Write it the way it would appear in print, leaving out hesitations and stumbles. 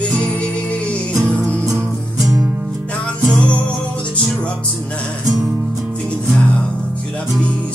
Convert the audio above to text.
Now I know that you're up tonight, thinking how could I be